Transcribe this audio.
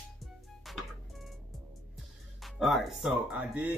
All right, so I did